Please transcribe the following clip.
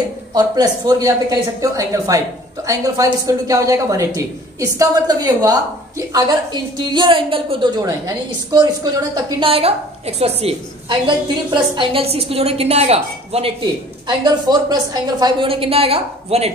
और प्लस 4 के यहाँ पे क्या लिख सकते हो एंगल 5, तो angle 5 equal to क्या हो जाएगा 180। इसका मतलब ये हुआ कि अगर इंटीरियर एंगल को दो जोड़ें, यानी इसको और इसको जोड़ें तब कितना आएगा 180। Angle 3 plus angle 6 को जोड़ें कितना आएगा 180। Angle 4 plus angle 5 को जोड़ें कितना आएगा 180।